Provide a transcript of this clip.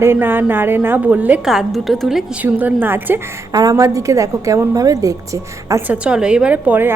না নাড়ে না বললে কাঁধ দুটো তুলে কি সুন্দর নাচে, আর আমার দিকে দেখো কেমনভাবে দেখছে। আচ্ছা চলো এবারে পরে।